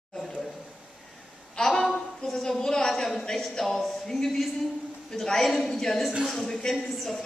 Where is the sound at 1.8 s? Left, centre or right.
Centre.